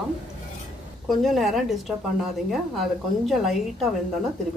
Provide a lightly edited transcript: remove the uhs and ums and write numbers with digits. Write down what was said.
கொஞ்சம் நேரம் டிஸ்டர்ப் பண்ணாதீங்க. அது கொஞ்சம் லைட்டாக வெந்தோன்னா திருப்பி.